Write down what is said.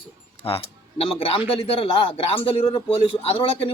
ನಮ್ಮ ಗ್ರಾಮದಲ್ಲಿ ಇದ್ದಾರಲ್ಲ, ಗ್ರಾಮದಲ್ಲಿ ಇರೋರು ಪೊಲೀಸು. ಅದ್ರೊಳಗೆ ನೀವು.